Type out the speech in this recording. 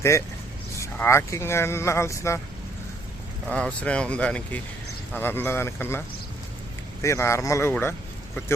అయితే షాకింగ్ అనాల్సిన అవసరం ఉంది దానికి అని అన్నదానికన్నా, అయితే నార్మల్గా కూడా ప్రతి.